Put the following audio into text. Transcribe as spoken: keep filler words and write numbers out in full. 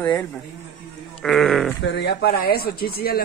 De él, ve. Pero ya para eso, Chichi ya le